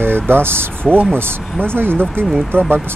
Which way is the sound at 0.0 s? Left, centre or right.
Right.